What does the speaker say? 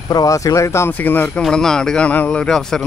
പ്രവാസികളായി താമസിക്കുന്നവർക്ക് നമ്മുടെ നാട് കാണാനുള്ള ഒരു അവസരം.